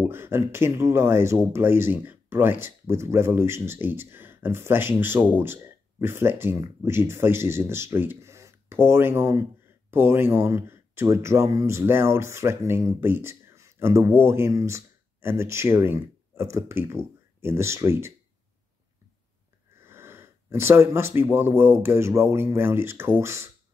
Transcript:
And kindled eyes all blazing bright with revolution's heat, and flashing swords reflecting rigid faces in the street, pouring on, pouring on to a drum's loud threatening beat, and the war hymns and the cheering of the people in the street. And so it must be while the world goes rolling round its course.